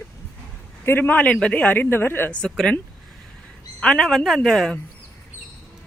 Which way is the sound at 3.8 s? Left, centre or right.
Centre.